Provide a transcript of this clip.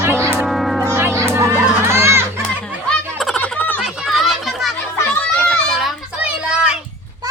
Sakto lang. Sakto lang.